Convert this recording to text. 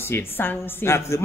Sangsin. คือ